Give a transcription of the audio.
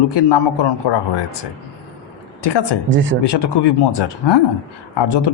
নামকরণ করা হয়েছে, ঠিক আছে? জি স্যার। বিষয়টা খুবই মজার। হ্যাঁ, আর যত।